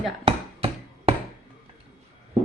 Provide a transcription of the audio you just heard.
Yeah.